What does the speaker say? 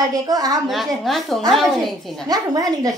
ꯒꯦꯀꯣ, ꯑꯍꯥꯟꯕꯩꯁꯦ꯫ ꯉꯥ ꯊꯣꯡ, ꯉꯥ ꯑꯣꯏꯅ ꯌꯦꯡꯁꯤꯅ꯫ ꯉꯥ ꯊꯣꯡꯕ ꯍꯥꯟꯅ ꯏꯜꯂꯁꯤ꯫